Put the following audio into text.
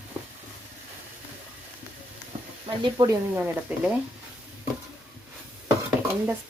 മല്ലിപ്പൊടിയൊന്നും ഞാൻ ഇടത്തില്ലേ. എന്റെ.